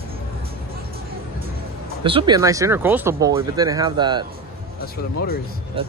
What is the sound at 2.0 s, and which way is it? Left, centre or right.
Speech, centre.